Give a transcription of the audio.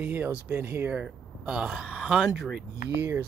Hill's been here 100 years.